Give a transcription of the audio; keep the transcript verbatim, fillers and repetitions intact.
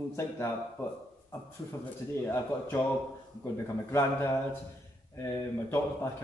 Don't think that, but I'm proof of it today. I've got a job, I'm going to become a granddad, uh, my daughter's back.